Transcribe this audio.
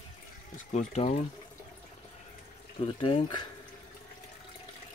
This goes down to the tank.